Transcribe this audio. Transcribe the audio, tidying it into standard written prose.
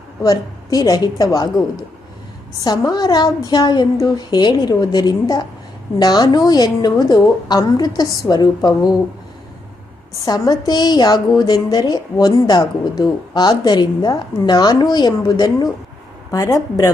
ವರ್ತಿರಹಿತವಾಗುವುದು. ಸಮಾರಾಧ್ಯ ಎಂದು ಹೇಳಿರುವುದರಿಂದ ನಾನು ಎನ್ನುವುದು ಅಮೃತ ಸ್ವರೂಪವು. ಸಮತೆಯಾಗುವುದೆಂದರೆ ಒಂದಾಗುವುದು. ಆದ್ದರಿಂದ ನಾನು ಎಂಬುದನ್ನು ಪರಬ್ರಹ್ಮ.